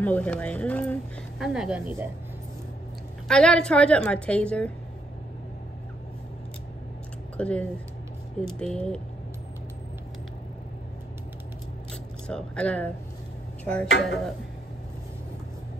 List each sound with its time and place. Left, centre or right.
0.0 s a woman's voice: centre
3.3 s a woman's voice: centre
7.3 s a woman's voice: centre
11.9 s speech: centre
13.8 s speech: left